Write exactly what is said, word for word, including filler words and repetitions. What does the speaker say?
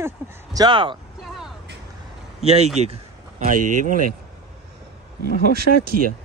Tchau. Tchau. E aí, Giga? Aí, moleque. Vamos arrochar aqui, ó.